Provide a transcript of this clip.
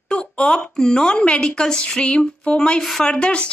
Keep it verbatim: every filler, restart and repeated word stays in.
To opt non-medical stream for my further.